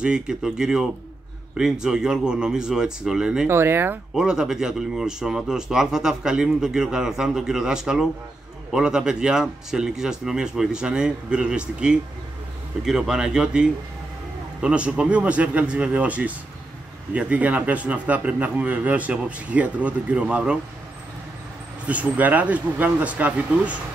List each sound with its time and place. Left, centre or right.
0.0 s speech: centre
3.4 s speech: right
4.1 s speech: centre
21.8 s speech: centre